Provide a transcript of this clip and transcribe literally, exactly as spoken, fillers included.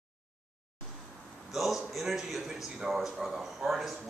Those energy efficiency dollars are the hardest.